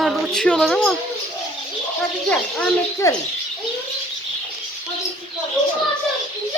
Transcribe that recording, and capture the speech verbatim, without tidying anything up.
Da uçuyorlar ama. Hadi gel Ahmet gel.